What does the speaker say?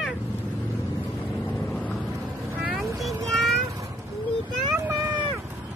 ನಿಧಾನ.